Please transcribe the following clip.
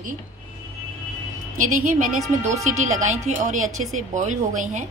ये देखिए, मैंने इसमें 2 सीटी लगाई थी और ये अच्छे से बॉईल हो गई हैं।